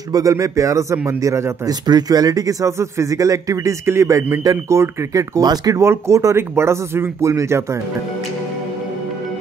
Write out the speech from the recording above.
बगल में प्यारा सा मंदिर आ जाता है। स्पिरिचुअलिटी के साथ साथ फिजिकल एक्टिविटीज के लिए badminton court, cricket court, basketball court और एक बड़ा सा स्विमिंग पूल मिल जाता है।